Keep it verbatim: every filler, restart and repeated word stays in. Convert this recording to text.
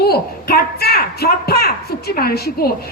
가짜 좌파 속지 마시고.